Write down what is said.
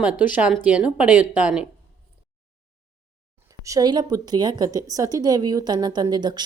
ಮತ್ತು ಶಾಂತಿಯನ್ನು ಪಡೆಯುತ್ತಾನೆ. ಶೈಲಪುತ್ರಿಯ ಕಥೆ. ಸತೀದೇವಿಯು ತನ್ನ ತಂದೆ ದಕ್ಷ.